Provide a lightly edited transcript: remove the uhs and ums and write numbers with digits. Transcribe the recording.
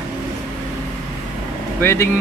Pwedeng